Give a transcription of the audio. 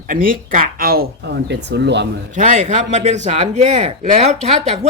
อันนี้กะเอา เพราะมันเป็นศูนย์รวมเลย ใช่ครับ มันเป็นสามแยก แล้วชาร์จจากห้วย